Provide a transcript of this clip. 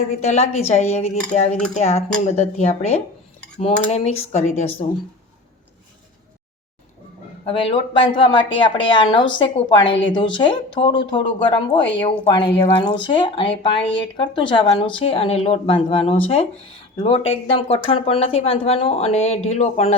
રીતે લાગી જાય એવી રીતે આવી રીતે હાથની મદદથી આપણે મોણને મિક્સ કરી દેશું. હવે લોટ બાંધવા માટે આપણે આ નવસેકું પાણી લીધું છે. થોડું થોડું ગરમ હોય એવું પાણી લેવાનું છે અને પાણી એડ કરતું જવાનું છે અને લોટ બાંધવાનો છે. લોટ એકદમ કઠણ પણ નથી બાંધવાનો અને ઢીલો પણ.